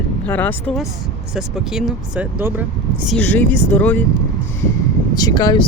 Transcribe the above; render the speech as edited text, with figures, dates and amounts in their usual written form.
Гаразд у вас, все спокійно, все добре. Всі живі, здорові. Чекаю.